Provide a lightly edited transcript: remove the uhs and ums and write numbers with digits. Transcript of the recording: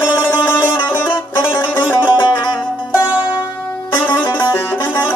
(no speech)